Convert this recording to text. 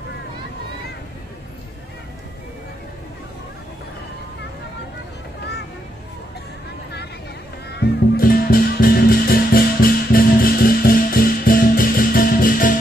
(no speech)